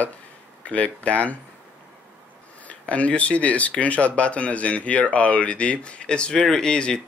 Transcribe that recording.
Click done. And you see the screenshot button is in here already. It's very easy.